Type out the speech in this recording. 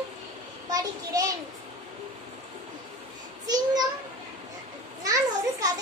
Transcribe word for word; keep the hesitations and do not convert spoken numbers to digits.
படிக்கிறேன். சிங்கம். நான் ஒரு கதை.